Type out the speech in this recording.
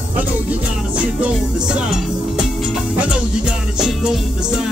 I know you got a chick on the side. I know you got a chick on the side.